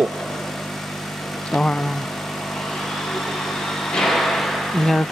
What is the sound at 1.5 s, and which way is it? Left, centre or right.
Speech, centre.